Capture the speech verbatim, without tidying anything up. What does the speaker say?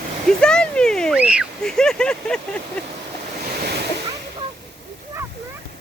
Güzel mi?